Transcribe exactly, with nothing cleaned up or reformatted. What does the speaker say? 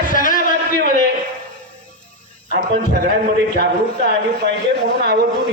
सगळ्या बाबतीमध्ये आपण सगळ्यांमध्ये जागरूकता आली पाहिजे म्हणून आवर्जून.